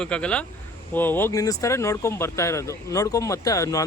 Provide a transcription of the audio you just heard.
ಹೋಗೋಕ್ಕಾಗಲ್ಲ. ಹೋಗಿ ನಿಲ್ಲಿಸ್ತಾರೆ, ನೋಡ್ಕೊಂಡ್ ಬರ್ತಾ ಇರೋದು, ನೋಡ್ಕೊಂಡ್ ಮತ್ತೆ.